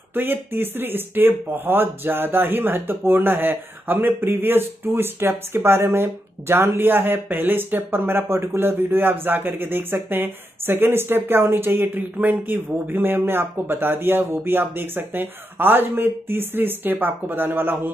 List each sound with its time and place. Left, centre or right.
0.1 s speech: right